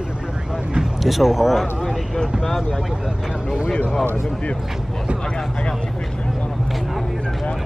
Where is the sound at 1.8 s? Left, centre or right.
Centre.